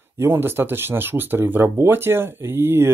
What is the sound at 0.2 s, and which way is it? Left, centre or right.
Speech, right.